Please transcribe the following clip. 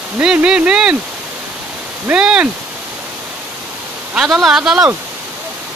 Mean, mean, mean, mean. हात हल्लाऊ, हात हल्लाऊ।